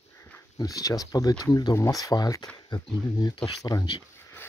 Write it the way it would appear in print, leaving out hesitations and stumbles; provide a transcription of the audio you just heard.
Но сейчас под этим льдом асфальт. Это не то, что раньше.